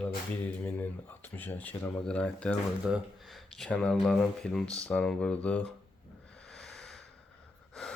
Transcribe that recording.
Burada 1.20-nin 60-a kerama qranitlər vurdu. Kənarların plintuslarını vurdu.